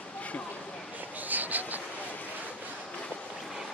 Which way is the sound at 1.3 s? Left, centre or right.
Right.